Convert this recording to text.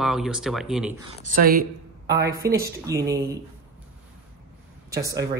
While you're still at uni. So I finished uni just over a